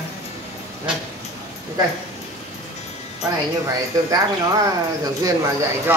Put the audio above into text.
Đây, ok. Con này như vậy tương tác với nó thường xuyên mà dạy cho.